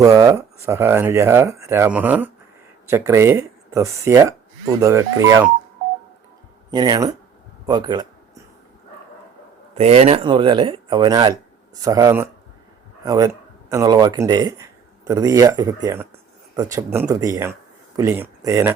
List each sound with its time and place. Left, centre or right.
0.0 s speech: centre
6.7 s speech: centre
9.7 s speech: right